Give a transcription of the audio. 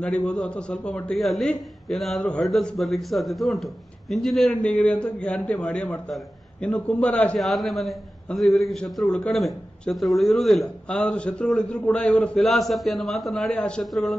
ನಡಿಬೋದು ಅಥವಾ ಸ್ವಲ್ಪ ಮಟ್ಟಿಗೆ ಅಲ್ಲಿ ಏನಾದರೂ ಹರ್ಡಲ್ಸ್ ಬರಲಿಕ್ಕೆ ಸಾಧ್ಯತೆ ಉಂಟು. ಇಂಜಿನಿಯರಿಂಗ್ ಡಿಗ್ರಿ ಅಂತ ಗ್ಯಾರಂಟಿ ಮಾಡಿಯೇ ಮಾಡ್ತಾರೆ. ಇನ್ನು ಕುಂಭರಾಶಿ ಆರನೇ ಮನೆ ಅಂದರೆ ಇವರಿಗೆ ಶತ್ರುಗಳು ಕಡಿಮೆ, ಶತ್ರುಗಳು ಇರುವುದಿಲ್ಲ. ಆದರೂ ಶತ್ರುಗಳು ಇದ್ದರೂ ಕೂಡ ಇವರ ಫಿಲಾಸಫಿಯನ್ನು ಮಾತನಾಡಿ ಆ ಶತ್ರುಗಳನ್ನು.